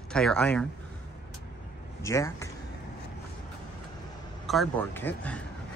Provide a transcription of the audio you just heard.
Tire iron, jack, cardboard kit.